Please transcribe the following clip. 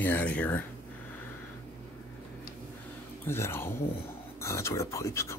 Out of here. What is that, a hole? Oh, that's where the pipes come.